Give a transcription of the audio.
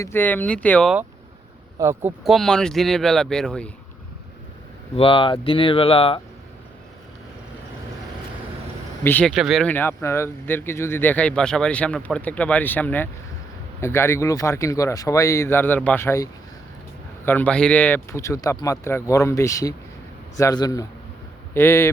এমনিতেও খুব কম মানুষ দিনের বেলা বের হয় বা দিনের বেলা বেশি একটা বের হয় না। আপনাদেরকে যদি দেখাই, বাসা বাড়ির সামনে, প্রত্যেকটা বাড়ির সামনে গাড়িগুলো পার্কিং করা, সবাই যার যার বাসায়, কারণ বাহিরে প্রচুর তাপমাত্রা, গরম বেশি, যার জন্য। এই।